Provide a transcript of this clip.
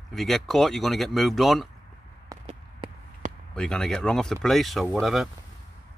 If you get caught, you're going to get moved on, or you're going to get rung off the police or whatever.